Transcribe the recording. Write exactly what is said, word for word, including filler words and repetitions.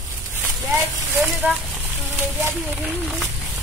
ഇവനിതാ വരുന്നുണ്ട്.